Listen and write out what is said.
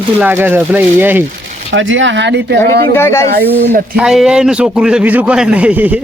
તું લાગે છે પેલા AI. હજી આ હાડી પહેરવાનું આવ્યું નથી. આ AI નું છોકરું છે, બીજું કોઈ નહીં.